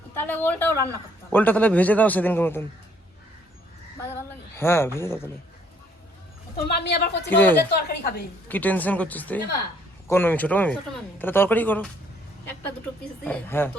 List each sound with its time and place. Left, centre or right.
0.1 s a woman's voice: centre
4.5 s speech: centre
6.7 s a woman's voice: left
7.3 s a man's voice: centre
7.7 s a woman's voice: left
8.4 s a man's voice: centre
13.2 s a man's voice: centre